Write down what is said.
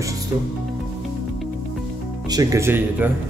شفتوا شقة جيدة.